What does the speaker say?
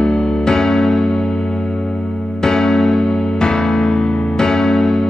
(no speech)